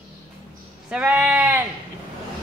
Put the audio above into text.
Seven.